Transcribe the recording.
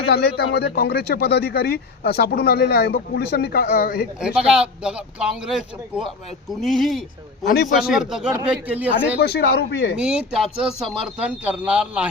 झाले, त्यामध्ये काँग्रेसचे पदाधिकारी सापडून आलेले आहे. मग पोलिसांनी हे हे बघा, काँग्रेस कुणीही पोलिसांवर दगडफेक केली असेल, हनीफ बशीर आरोपी आहे. मी त्याचं समर्थन करणार नाही.